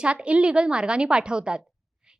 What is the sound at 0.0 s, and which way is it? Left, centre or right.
A woman's voice, right.